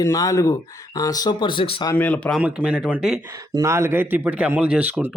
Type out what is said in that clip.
4 super 6 హామీలు ప్రాముఖ్యమైనటువంటి 4 అయితే ఇప్పటికే అమలు చేసుకుంటూ.